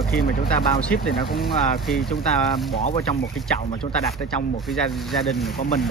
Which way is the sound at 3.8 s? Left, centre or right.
Centre.